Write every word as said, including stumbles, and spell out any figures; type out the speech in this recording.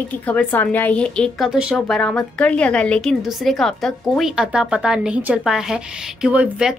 की खबर सामने आई है। एक का तो शव बरामद कर लिया गया, लेकिन दूसरे का अब तक कोई अता पता नहीं चल पाया है कि वो व्यक्ति।